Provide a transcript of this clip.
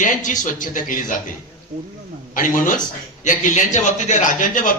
किल्ल्यांची स्वच्छता केली जाते आणि म्हणूनच या किल्ल्यांच्या बाबतीत, या राजांच्या बाबतीत.